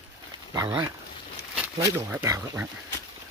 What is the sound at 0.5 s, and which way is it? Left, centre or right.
Speech, centre.